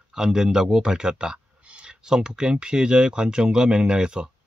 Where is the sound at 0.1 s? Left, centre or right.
Centre.